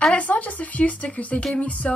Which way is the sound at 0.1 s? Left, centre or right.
Left.